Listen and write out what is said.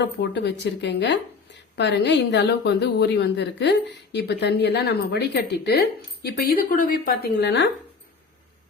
போட்டு வச்சிருக்கேங்க. பாருங்க, இந்த அளவுக்கு வந்து ஊறி வந்திருக்கு. இப்ப தண்ணியெல்லாம் நம்ம வடிகட்டிட்டு இப்ப இது கூடவே பாத்தீங்கன்னா.